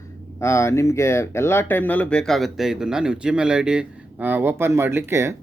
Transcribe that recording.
ನಿಮಗೆ ಎಲ್ಲ ಟೈಮ್ನಲ್ಲೂ ಬೇಕಾಗುತ್ತೆ ಇದನ್ನು. ನೀವು ಜಿಮೇಲ್ ID open ಮಾಡಲಿಕ್ಕೆ.